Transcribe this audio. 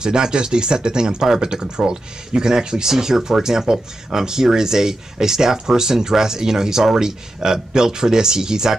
So not just they set the thing on fire, but they're controlled. You can actually see here, for example, here is a staff person dressed. You know, he's already built for this. He's